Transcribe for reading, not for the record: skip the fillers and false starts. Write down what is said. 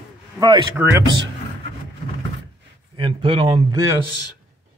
Vice grips and put on this.